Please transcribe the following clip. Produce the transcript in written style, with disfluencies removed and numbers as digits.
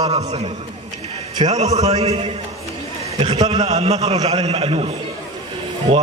السنة. في هذا الصيف اخترنا أن نخرج عن المألوف.